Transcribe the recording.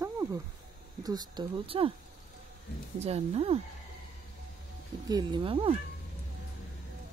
ତମକୁ ଦୁଷ୍ଟ ହଉଛ ଜାନ ଗେଲି ମାମା।